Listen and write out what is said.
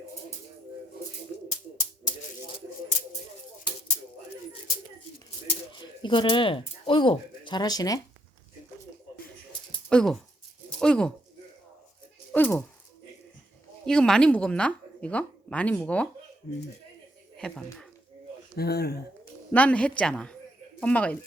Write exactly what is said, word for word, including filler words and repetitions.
이거를, 어이구, 잘하시네. 어이구, 어이구, 어이구. 이거 많이 무겁나? 이거? 많이 무거워? 음. 해봐. 응. 난 했잖아. 엄마가.